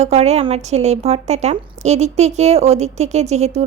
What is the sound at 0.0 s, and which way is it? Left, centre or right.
A woman's voice, right.